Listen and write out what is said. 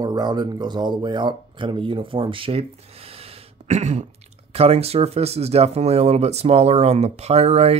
More rounded and goes all the way out, kind of a uniform shape. Cutting surface is definitely a little bit smaller on the Pyrite.